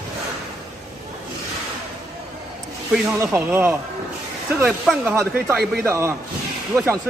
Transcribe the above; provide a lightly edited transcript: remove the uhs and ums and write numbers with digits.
非常的好喝啊！这个半个哈都可以榨一杯的啊！如果想吃。